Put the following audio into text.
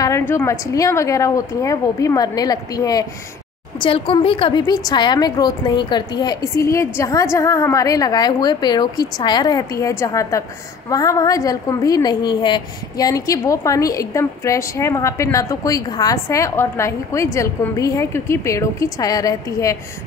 कारण जो मछलियाँ वगैरह होती हैं वो भी मरने लगती हैं। जलकुंभी कभी भी छाया में ग्रोथ नहीं करती है, इसीलिए जहाँ जहाँ हमारे लगाए हुए पेड़ों की छाया रहती है जहाँ तक, वहाँ वहाँ जलकुंभी नहीं है। यानी कि वो पानी एकदम फ्रेश है, वहाँ पे ना तो कोई घास है और ना ही कोई जलकुंभी है, क्योंकि पेड़ों की छाया रहती है।